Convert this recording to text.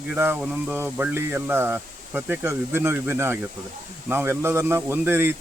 ಗಿಡ, ಒಂದೊಂದು ಬಳ್ಳಿ ಎಲ್ಲ ಪ್ರತ್ಯೇಕ ವಿಭಿನ್ನ ವಿಭಿನ್ನ ಆಗಿರ್ತದೆ. ನಾವೆಲ್ಲದನ್ನು ಒಂದೇ ರೀತಿ.